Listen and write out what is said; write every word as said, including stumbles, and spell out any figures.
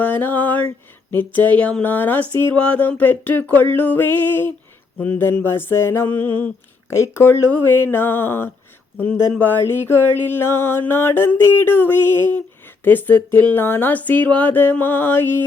நாள் நிச்சயம் நான் ஆசீர்வாதம் பெற்று கொள்ளுவேன். உந்தன் வசனம் கை கொள்ளுவேன் நான். உந்தன் வழிகளில் நான் நடந்திடுவேன். தேசத்தில் நான் ஆசீர்வாதமாய்.